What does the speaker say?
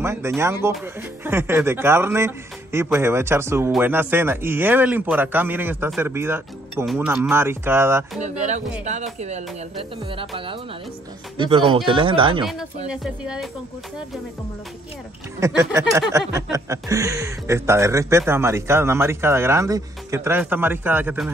De ñango, de carne, y pues se va a echar su buena cena. Y Evelyn por acá, miren, está servida con una mariscada. Me hubiera gustado que en el reto me hubiera pagado una de estas. Y pero como usted les daño. Menos, sin necesidad de concursar, yo me como lo que quiero. Está de respeto la mariscada, una mariscada grande. ¿Qué trae esta mariscada que tenés?